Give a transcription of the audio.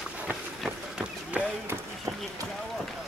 Ja już mi się nie chciało.